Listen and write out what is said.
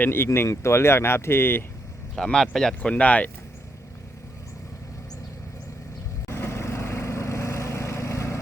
เป็นอีกหนึ่งตัวเลือกนะครับที่ สามารถประหยัดคนได้